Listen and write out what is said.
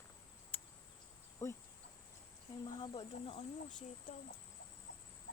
Uy, may mahaba doon na ano, sitaw.